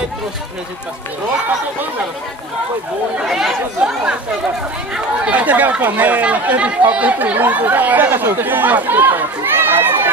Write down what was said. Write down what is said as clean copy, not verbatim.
Trouxe presente para as crianças. Pronto, tá bom, ela. Foi boa. Aí tem aquela panela, tem pau, tem pirulito, tem cachorro quente.